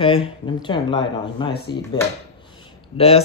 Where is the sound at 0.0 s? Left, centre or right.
Centre.